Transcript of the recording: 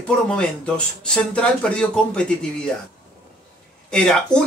Por momentos, Central perdió competitividad. Era un